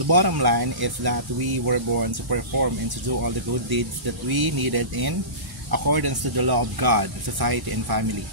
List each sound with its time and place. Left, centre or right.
0.0 s speech: right
4.3 s speech: right
4.6 s speech: right